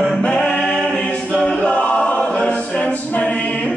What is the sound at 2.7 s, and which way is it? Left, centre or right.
A capella, left.